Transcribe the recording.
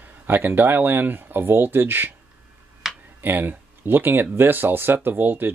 I can dial in a voltage, and looking at this, I'll set the voltage.